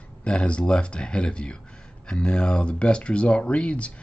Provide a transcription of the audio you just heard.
that has left ahead of you. And now the best result reads.